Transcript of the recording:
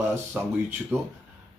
सांगू इच्छितो.